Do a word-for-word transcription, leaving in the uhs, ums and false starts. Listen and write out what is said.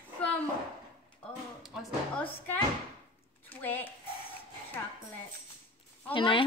From uh, Oscar. Oscar Twix chocolate. Can I